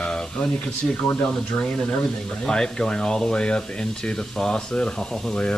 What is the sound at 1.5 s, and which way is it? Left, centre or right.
Speech, left.